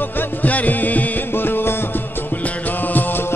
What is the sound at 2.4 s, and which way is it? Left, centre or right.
Music, left.